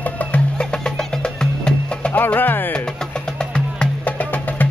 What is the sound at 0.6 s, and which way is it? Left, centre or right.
Music, centre.